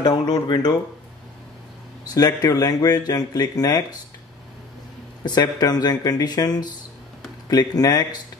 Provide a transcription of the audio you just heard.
Download window, select your language and click next. Accept terms and conditions, click next.